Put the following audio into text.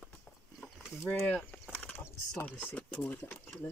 The rear, I've slid the seat forward actually.